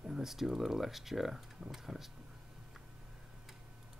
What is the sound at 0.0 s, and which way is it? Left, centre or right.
Speech, centre.